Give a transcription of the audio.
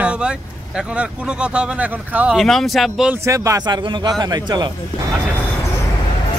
ভাই, এখন আর কোনো কথা হবে না, এখন খাওয়া হবে। ইমাম সাহেব বলছে বাস, আর কোনো কথা নাই, চলো। আসেন।